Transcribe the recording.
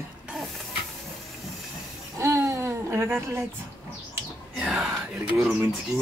Re ka relax. Ya, e re ke be romantic.